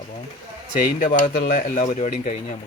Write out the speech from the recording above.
അപ്പോൾ ചെയിന്റെ ഭാഗത്തുള്ള എല്ലാ പരിപാടിയും കഴിഞ്ഞ് നമുക്ക്.